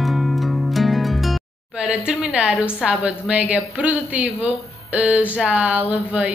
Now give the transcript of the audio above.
Para terminar o sábado mega produtivo, já lavei.